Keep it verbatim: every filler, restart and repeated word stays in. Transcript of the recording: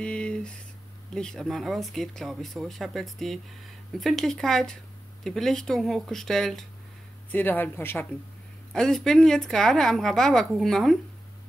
Das Licht anmachen, aber es geht, glaube ich, so. Ich habe jetzt die Empfindlichkeit, die Belichtung hochgestellt. Sehe da halt ein paar Schatten. Also ich bin jetzt gerade am Rhabarberkuchen machen.